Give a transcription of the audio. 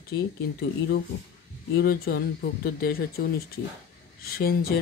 কিন্তু ইউরোজোনভুক্ত দেশ হচ্ছে 19টি। সেনজেন।